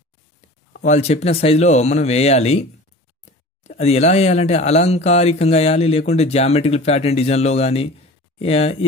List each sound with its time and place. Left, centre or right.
0.7 s speech: left
3.6 s speech: left